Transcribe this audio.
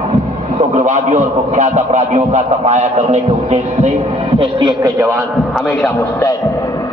उग्रवादियों और कुख्यात अपराधियों का सफाया करने के उद्देश्य से एसटीएफ के जवान हमेशा मुस्तैद।